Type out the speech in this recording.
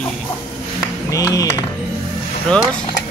Nih. Terus.